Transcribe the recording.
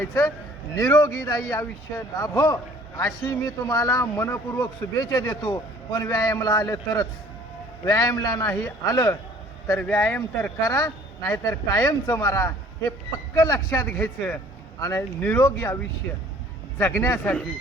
निरोगीदायी आयुष्य लाभो अशी मी तुम्हाला मनपूर्वक शुभेच्छा देतो. पण व्यायामला आलं तरच, व्यायामला नाही आलं तर व्यायाम तर करा, नाहीतर कायमचं मारा, हे पक्क लक्षात घ्यायचं. आणि निरोगी आयुष्य जगण्यासाठी.